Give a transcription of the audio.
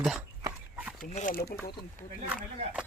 తొందరగా లోపలికి పోతుంది.